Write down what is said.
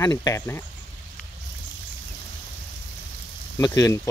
518 นะฮะ เมื่อคืน